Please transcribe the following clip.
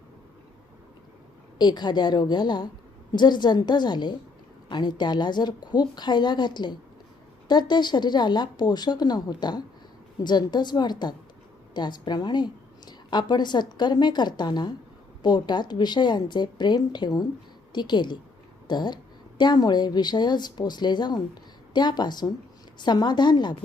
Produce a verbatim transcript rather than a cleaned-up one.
एखाद्या रोग्याला जर जंत झाले आणि त्याला जर खूप खायला घातले तर ते शरीराला पोषक न होता जंतच वाढतात. त्याचप्रमाणे आपण सत्कर्मे करताना पोटात विषयांचे प्रेम ठेवून ती केली तर त्यामुळे विषयच पोसले जाऊन त्यापासून समाधान लाभू.